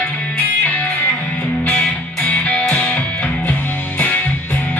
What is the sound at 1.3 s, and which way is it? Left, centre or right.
Music, left.